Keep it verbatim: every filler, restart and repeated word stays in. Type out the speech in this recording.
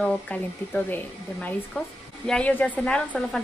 Calentito de, de mariscos. Ya ellos ya cenaron, solo falta.